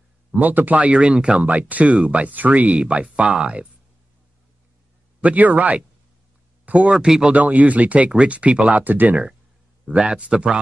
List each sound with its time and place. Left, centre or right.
0.4 s speech: right
5.2 s speech: right
7.3 s speech: right
9.8 s speech: centre